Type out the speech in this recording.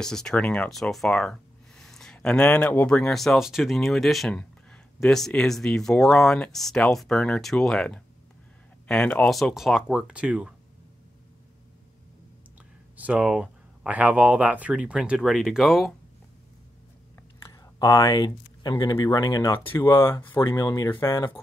This is turning out so far. And then we'll bring ourselves to the new addition. This is the Voron Stealthburner Toolhead and also Clockwork 2. So I have all that 3D printed ready to go. I am going to be running a Noctua 40mm fan, of